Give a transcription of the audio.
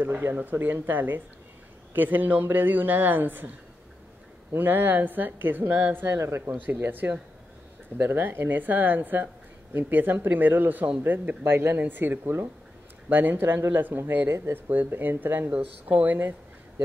De los Llanos Orientales, que es el nombre de una danza que es una danza de la reconciliación, ¿verdad? En esa danza empiezan primero los hombres, bailan en círculo, van entrando las mujeres, después entran los jóvenes.